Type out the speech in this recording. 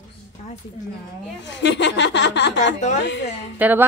Ah, sí. No. 14. Pero van.